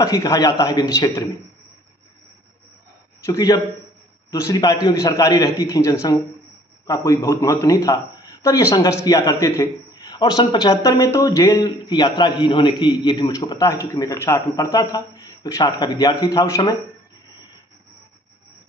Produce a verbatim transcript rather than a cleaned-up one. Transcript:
ही कहा जाता है विंध्य क्षेत्र में। क्योंकि जब दूसरी पार्टियों की सरकारें रहती थीं, जनसंघ का कोई बहुत महत्व नहीं था, तब ये संघर्ष किया करते थे। और सन पचहत्तर में तो जेल की यात्रा भी इन्होंने की, ये भी मुझको पता है, क्योंकि मैं कक्षा आठ में पढ़ता था, कक्षा आठ का विद्यार्थी था उस समय।